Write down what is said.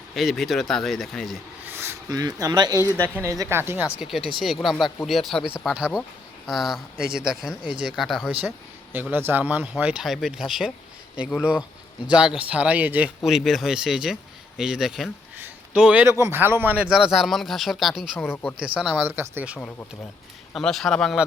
এই যে ভিতরে তাজা, এই দেখেন, এই যে আমরা এই যে দেখেন, এই যে কাটিং আজকে কেটেছি, এগুলো আমরা কুরিয়ার সার্ভিসে পাঠাবো। এই যে দেখেন, এই যে কাটা হয়েছে, এগুলো German white hybrid ঘাসের, এগুলো জাগ ছাড়াই এই যে কুড়ি বের হয়েছে, এই যে দেখেন। তো এরকম ভালো মানের যারা জার্মান ঘাসের কাটিং সংগ্রহ করতে চান আমাদের কাছ থেকে সংগ্রহ করতে পারেন। আমরা সারা বাংলা।